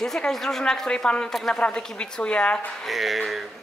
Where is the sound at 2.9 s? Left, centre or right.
Centre.